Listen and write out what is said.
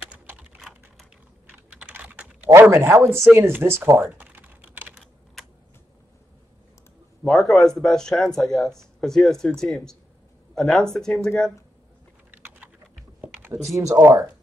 Armin, how insane is this card? Marco has the best chance, I guess, because he has two teams. Announce the teams again. The teams are.